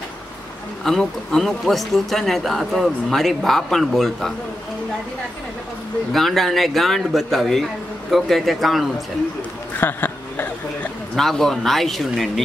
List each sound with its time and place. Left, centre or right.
0.8 s speech: centre
6.1 s speech: centre
9.8 s a sound: left
11.1 s speech: centre